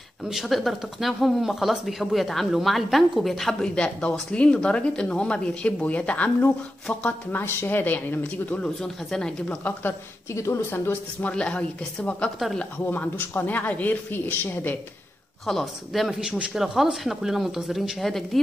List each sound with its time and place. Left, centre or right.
0.3 s speech: centre
3.7 s a man's voice: centre
8.6 s speech: centre
10.3 s speech: left
10.7 s a man's voice: left
15.4 s speech: centre